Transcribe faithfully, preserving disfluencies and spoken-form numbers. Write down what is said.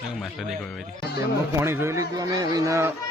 Master દેખો. ડેમનું પાણી જોઈ લીધું અમે. એના.